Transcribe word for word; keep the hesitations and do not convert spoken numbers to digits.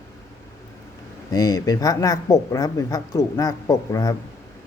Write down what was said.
นี่เป็นพระนาคปกนะครับ เป็นพระกรุนาคปกนะครับ